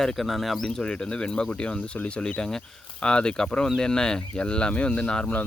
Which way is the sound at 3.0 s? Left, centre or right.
Centre.